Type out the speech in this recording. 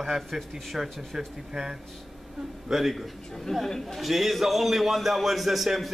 Have 50 shirts and 50 pants. Very good. See, he's the only one that wears the same thing.